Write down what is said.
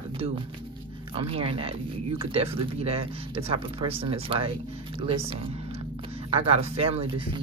Do. I'm hearing that. You could definitely be the type of person that's like, listen, I got a family to feed.